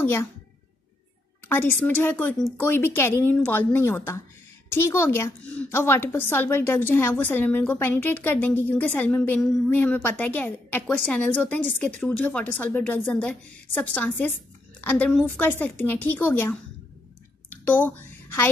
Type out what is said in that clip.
गया। और इसमें जो है कोई भी कैरियर इन्वॉल्व नहीं होता, ठीक हो गया। और water soluble drug जो है वो सेल मेम्ब्रेन को पेनिट्रेट कर देंगी, क्योंकि सेल मेम्ब्रेन में हमें पता है कि एक्वस चैनल्स होते हैं जिसके थ्रू जो है water soluble drugs अंदर सब्सटेंसेस अंदर मूव कर सकती हैं, ठीक हो गया। तो हाई।